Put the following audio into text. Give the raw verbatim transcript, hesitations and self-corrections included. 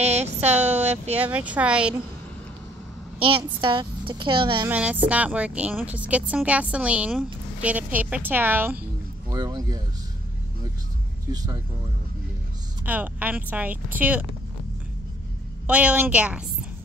So if you ever tried ant stuff to kill them and it's not working, just get some gasoline, get a paper towel. Oil and gas. Mixed two cycle oil and gas. Oh, I'm sorry. Two oil and gas.